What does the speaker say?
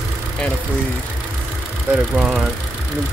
Antifreeze, let it run. New.